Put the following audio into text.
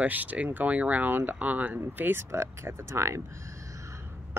Pushed and going around on Facebook at the time.